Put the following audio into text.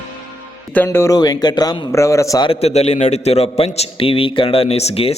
ಕಿತ್ತಂಡೂರು ವೆಂಕಟರಾಮ್ ರವರ ಸಾರಥ್ಯದಲ್ಲಿ ನಡೆಯುತ್ತಿರುವ punch TV Kannada ನ್ಯೂಸ್ಗೆ.